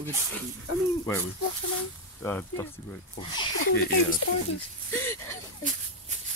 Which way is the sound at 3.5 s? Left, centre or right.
Left.